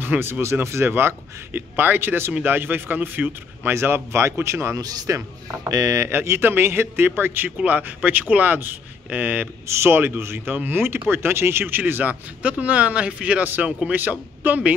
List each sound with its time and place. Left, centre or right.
0.0 s speech: right
4.7 s speech: right
5.9 s speech: right
9.7 s speech: right; by 13.4 s centre
13.4 s speech: right
13.7 s speech: centre